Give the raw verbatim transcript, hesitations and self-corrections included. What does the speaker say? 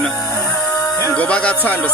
Ngoba kathando.